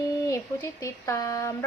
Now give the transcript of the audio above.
ผู้ที่ติดตาม